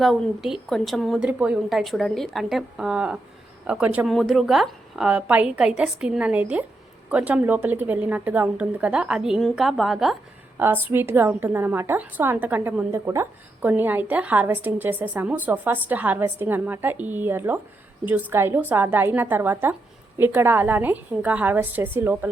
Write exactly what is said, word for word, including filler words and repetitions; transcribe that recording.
ఉండి కొంచెం ముదిరిపోయి ఉంటాయి చూడండి. అంటే కొంచెం ముదురుగా పైకైతే స్కిన్ అనేది కొంచెం లోపలికి వెళ్ళినట్టుగా ఉంటుంది కదా, అది ఇంకా బాగా స్వీట్గా ఉంటుందన్నమాట. సో అంతకంటే ముందే కూడా కొన్ని అయితే హార్వెస్టింగ్ చేసేసాము. So first harvesting అనమాట ఈ ఇయర్లో జ్యూస్ కాయలు. సో అది అయిన తర్వాత ఇక్కడ అలానే ఇంకా హార్వెస్ట్ చేసి లోపల.